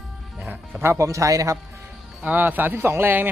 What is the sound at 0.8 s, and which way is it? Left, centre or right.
Speech, right.